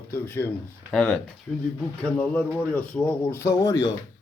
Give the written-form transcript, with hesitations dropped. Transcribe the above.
Yaptığı şey olmaz. Evet. Şimdi bu kenarlar var ya, soğuk olsa var ya.